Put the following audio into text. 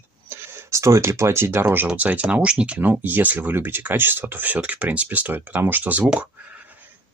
Стоит ли платить дороже вот за эти наушники? Ну, если вы любите качество, то все-таки, в принципе, стоит, потому что звук.